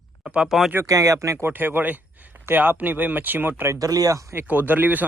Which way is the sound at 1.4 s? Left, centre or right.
Right.